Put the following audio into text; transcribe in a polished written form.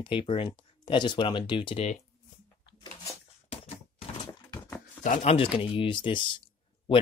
Paper, and that's just what I'm gonna do today. So I'm just gonna use this.